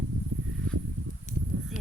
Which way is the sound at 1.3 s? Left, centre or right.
Centre.